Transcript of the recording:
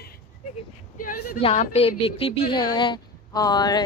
यहाँ पे बेकरी भी है और।